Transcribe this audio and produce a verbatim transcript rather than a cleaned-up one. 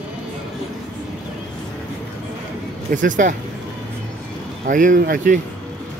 Es esta. Ahí, aquí.